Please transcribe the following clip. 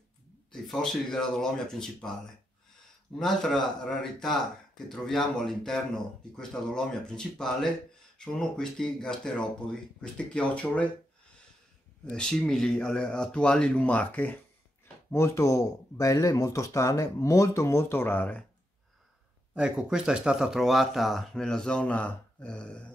Dei fossili della Dolomia principale. Un'altra rarità che troviamo all'interno di questa dolomia principale sono questi gasteropodi, queste chiocciole simili alle attuali lumache, molto belle, molto strane, molto molto rare. Ecco, questa è stata trovata nella zona